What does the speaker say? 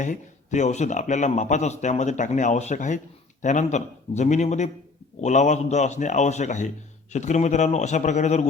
आहे. ते औषध आपल्याला मापातच त्यामध्ये टाकणे आवश्यक आहे. त्यानंतर जमिनीमध्ये ओलावासुद्धा असणे आवश्यक आहे. शेतकरी मित्रांनो, अशा प्रकारे जर.